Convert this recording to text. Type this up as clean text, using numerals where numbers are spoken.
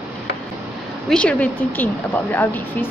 We should be thinking about the audit fees.